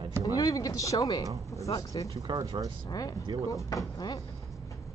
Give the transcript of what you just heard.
And you don't even get to show me. No, That sucks, dude. Two cards, Rice. All right. cool. Deal with them. All right.